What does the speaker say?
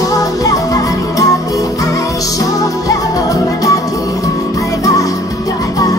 了家己爱上了无法天，爱吧，就爱吧。